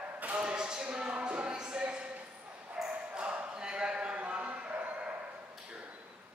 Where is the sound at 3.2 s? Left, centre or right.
Right.